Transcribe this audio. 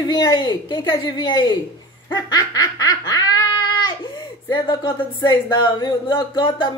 Adivinha aí? Quem que adivinha aí? Você não dou conta de vocês não, viu? Não dou conta.